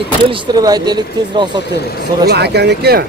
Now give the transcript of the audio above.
Kelishtirib aytaylik, tezroq sotaylik. Ular akaniki.